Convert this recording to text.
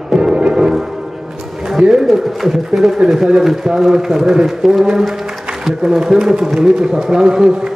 Bien, pues espero que les haya gustado esta breve historia. Reconocemos sus bonitos aplausos.